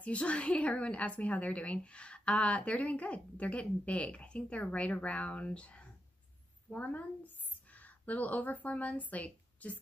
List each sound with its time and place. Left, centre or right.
0.0 s a woman's voice: left
6.7 s a woman's voice: left